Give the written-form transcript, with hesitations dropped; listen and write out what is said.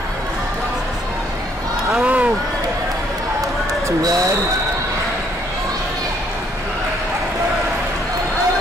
Oh. To red.